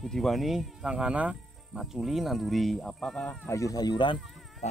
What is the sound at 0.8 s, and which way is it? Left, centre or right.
Insect, centre.